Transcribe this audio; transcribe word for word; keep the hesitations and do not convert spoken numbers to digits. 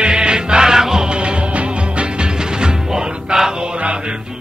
Talamón, portadora del